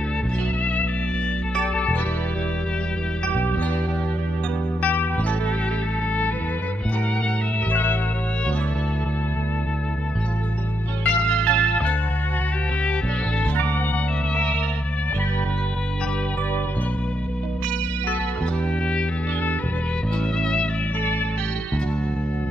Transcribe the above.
(no speech)